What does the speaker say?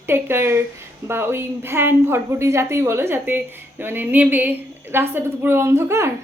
টেকার বা ওই ভ্যান ভটভটি যাতেই বলো, যাতে মানে নেবে, রাস্তাটা তো পুরো অন্ধকার।